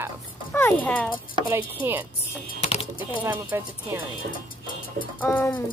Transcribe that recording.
I have. But I can't because I'm a vegetarian.